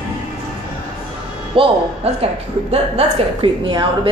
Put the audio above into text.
Whoa, that's gonna creep me out a bit.